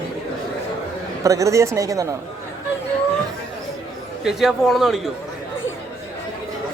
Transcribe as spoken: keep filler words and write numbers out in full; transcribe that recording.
പ്രകൃതിയെ സ്നേഹിക്കുന്നുണ്ടോ? ചേച്ചി, ആ ഫോണൊന്ന് കാണിക്കോ?